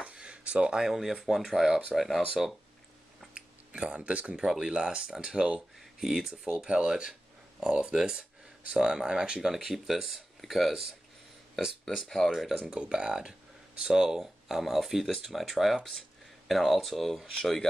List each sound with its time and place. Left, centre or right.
0.0 s a sound: right
0.8 s speech: centre
3.3 s a sound: right
4.6 s speech: right
6.4 s speech: right
9.4 s speech: centre
11.9 s speech: centre
12.7 s speech: right; by 17.6 s centre